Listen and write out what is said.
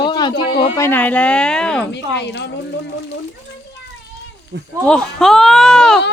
อ้าวจิโกไปไหนแล้ว มีใครเนาะลุ้นลุ้นลุ้นลุ้น โอ้โห